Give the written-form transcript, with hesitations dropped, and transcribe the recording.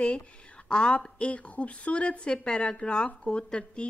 आप एक खूबसूरत से पैराग्राफ को तरतीब।